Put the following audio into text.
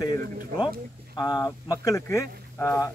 இருக்கிறோம். மக்களுக்கு.